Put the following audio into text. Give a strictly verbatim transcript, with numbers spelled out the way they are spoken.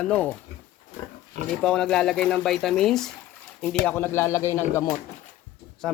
No. Hindi po ako naglalagay ng vitamins, hindi ako naglalagay ng gamot. Sa